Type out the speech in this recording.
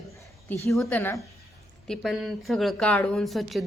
ती ही होतं ना, ती पण सगळं काढून स्वच्छ.